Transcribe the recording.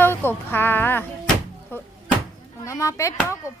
Cổ phá nó mà bé bao cổ.